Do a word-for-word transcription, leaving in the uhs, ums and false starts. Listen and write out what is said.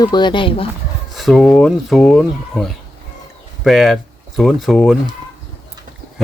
เบอร์ได้บ่ ศูนย์ศูนย์โอ้ยแปดศูนย์ศูนย์